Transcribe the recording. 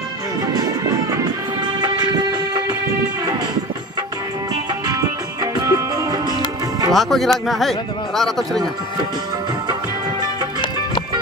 ᱞᱟᱦᱟ ᱠᱷᱚᱡ ᱜᱮ ᱨᱟᱜ ᱢᱮ, ᱦᱮ, ᱨᱟᱜ ᱨᱟᱜ ᱛᱮᱢ ᱥᱮᱨᱮᱧᱟ᱾